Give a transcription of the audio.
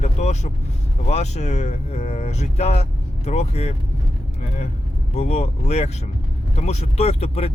Для того, щоб ваше життя трохи було легшим. Тому що той, хто перед